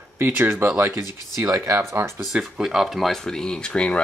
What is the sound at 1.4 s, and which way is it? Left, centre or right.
Speech, right.